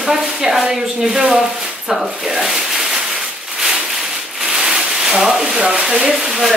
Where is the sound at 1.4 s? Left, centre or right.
Centre.